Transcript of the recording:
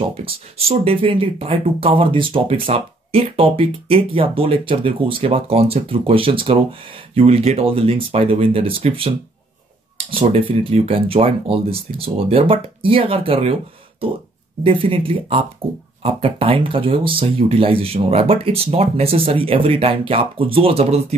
Topics. So definitely try to cover this topics. आप एक topic एक या दो लेक्चर देखो, उसके बाद concept through questions करो। You will get all the links by the way in the description, so definitely you can join all this things over there. But ये अगर कर रहे हो तो डेफिनेटली आपको आपका टाइम का जो है वो सही यूटिलाइजेशन हो रहा है। But it's not necessary every time कि आपको जोर जबरदस्ती।